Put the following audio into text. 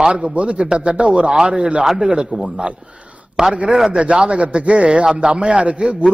பார்க்கும்போது கிட்டத்தட்ட ஒரு 6-7 ஆண்டுகளுக்கு முன்னால் பார்க்கிறேன். அந்த ஜாதகத்துக்கு அந்த அம்மையாருக்கு குரு